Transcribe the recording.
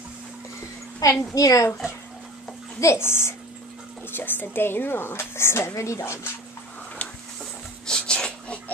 And, you know, this is just a day in the life of Celebrity Dog.